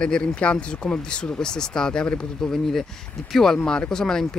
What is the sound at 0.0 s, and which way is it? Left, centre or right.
Speech, left.